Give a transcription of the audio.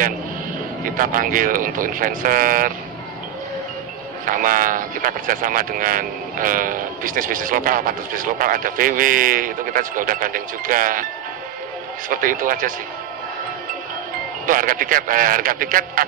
Kita panggil untuk influencer, sama kita kerjasama dengan bisnis-bisnis lokal, partner bisnis lokal, ada BW, itu kita juga udah gandeng juga. Seperti itu aja sih. Itu harga tiket.